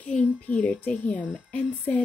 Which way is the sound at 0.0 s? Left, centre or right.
Left.